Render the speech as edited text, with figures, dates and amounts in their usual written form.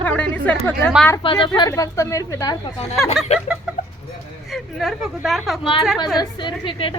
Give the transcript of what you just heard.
फावड्याने सरफक. मारपाचा फरफक तर मिरफी दार पकवणार. नरफकू दार फाकू. मारपाचा सिर्फिकेट.